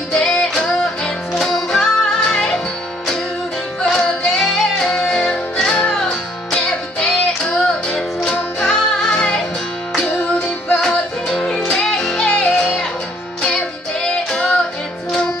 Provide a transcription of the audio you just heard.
Day, oh, it's alright. Beautiful day, no. Every day, oh, it's alright. Beautiful day, yeah. Every day, oh, it's alright.